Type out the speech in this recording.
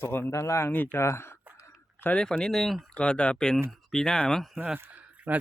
ส่วนด้านล่างนี่จะ ไซส์เล็กกว่านิดนึงก็จะเป็นปีหน้ามั้งน่า